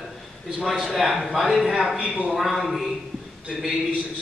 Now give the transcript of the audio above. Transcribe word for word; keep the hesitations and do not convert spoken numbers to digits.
Is my staff. If I didn't have people around me that made me successful,